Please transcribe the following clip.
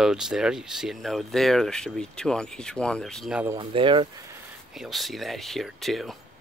Nodes there. You see a node there. There should be two on each one. There's another one there. You'll see that here too.